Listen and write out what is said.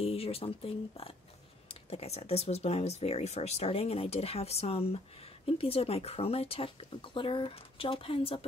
Or something, but like I said, this was when I was very first starting, and I did have some, I think these are my Chromatech glitter gel pens up